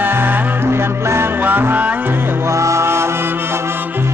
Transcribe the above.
งเปลี่ยนแปลงไว้ วัน